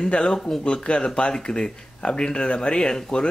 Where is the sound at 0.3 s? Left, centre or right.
Centre.